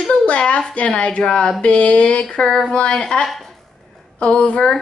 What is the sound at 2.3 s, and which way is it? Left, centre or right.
Speech, centre.